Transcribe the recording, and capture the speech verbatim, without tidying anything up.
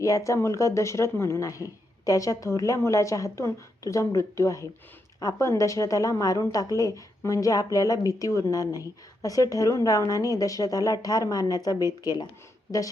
याचा मुलगा दशरथ म्हणून आहे. त्याच्या थोरल्या मुलाच्या हातून तुझा मृत्यू आहे. आपण दशरथाला मारून टाकले म्हणजे आपल्याला भीती उरणार नाही. असे ठरवून रावणाने दशरथाला ठार मारण्याचा बेत केला. दश.